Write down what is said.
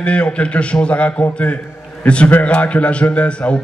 Ont quelque chose à raconter. Et tu verras que la jeunesse a